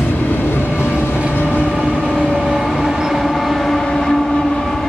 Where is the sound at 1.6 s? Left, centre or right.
Centre.